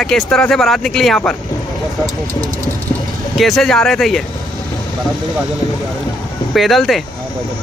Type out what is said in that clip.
किस तरह से बारात निकली यहाँ पर? कैसे जा रहे थे ये? पैदल थे?